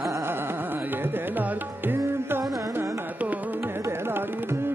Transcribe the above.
ಎದೆಲಾರು dim ತನನ ತೋಂ ಎದೆಲಾರು.